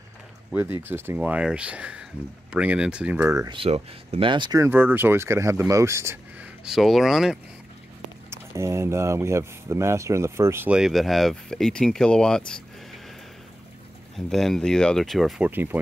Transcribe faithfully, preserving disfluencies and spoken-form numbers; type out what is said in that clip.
with the existing wires and bring it into the inverter. So the master inverter's always gotta have the most solar on it. And, uh, we have the master and the first slave that have eighteen kilowatts. And then the other two are fourteen point